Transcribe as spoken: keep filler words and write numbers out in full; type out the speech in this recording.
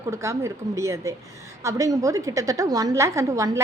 கொடுக்காம இருக்க முடியாது. அப்படிங்கும்போது கிட்டத்தட்ட one lakh and one.